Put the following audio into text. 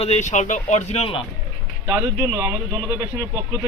যে এই শালটা অরিজিনাল না, তাদের জন্য আমাদের জনতা ফ্যাশনের পক্ষ থেকে।